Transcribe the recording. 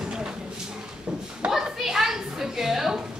What's the answer, girl?